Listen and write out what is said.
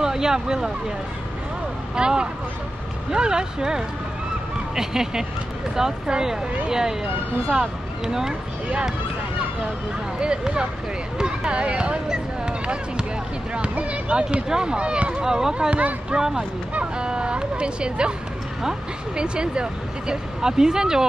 Yeah, we love, yes. Can I take a photo? Yeah, sure. South Korea. Korea. Yeah. Busan, you know? Yeah, Busan. Yeah, Busan. We love Korea. Yeah, I always watching K-drama. Ah, K-drama. Yeah. What kind of drama you? Vincenzo. Huh? Vincenzo. Did you? Ah, Vincenzo.